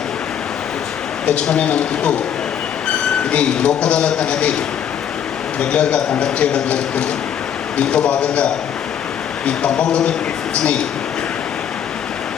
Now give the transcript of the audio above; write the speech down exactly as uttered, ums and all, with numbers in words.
తెచ్చుకునేందుకు ఇది లోక్ అదాలత్ అనేది రెగ్యులర్గా కండక్ట్ చేయడం జరుగుతుంది. దీంట్లో భాగంగా ఈ కంపౌండబుల్ కేసెస్ని.